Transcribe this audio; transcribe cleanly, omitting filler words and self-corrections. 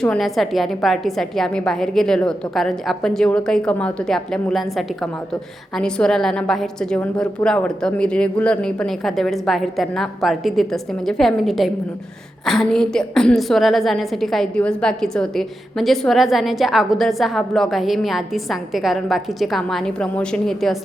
होण्यासाठी आणि पार्टीसाठी आम्ही बाहेर गेलेलो होतो, कारण आपण जेवढं काही कमावतो ते आपल्या मुलांसाठी कमावतो. आणि स्वराला ना बाहेरचं जेवण भरपूर आवडतं. मी रेग्युलर नाही पण एखाद्या वेळेस बाहेर त्यांना पार्टी देत असते, म्हणजे फॅमिली टाईम म्हणून. आणि ते स्वराला जाण्यासाठी काही दिवस बाकीचं होते, म्हणजे स्वरा जाण्याच्या अगोदरचा हा ब्लॉग आहे, मी आधीच सांगते, कारण बाकीचे कामं आणि प्रमोशन हे ते.